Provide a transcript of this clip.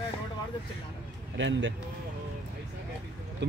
रहने दे।